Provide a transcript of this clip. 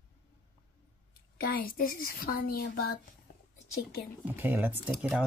Guys, this is funny about the chicken. Okay, let's take it out.